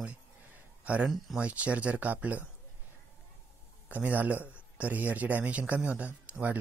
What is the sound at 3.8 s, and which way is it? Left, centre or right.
A man's voice, right.